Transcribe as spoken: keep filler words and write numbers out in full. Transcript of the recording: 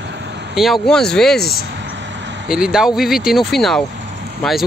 Em algumas vezes ele dá o V V T no final, mas o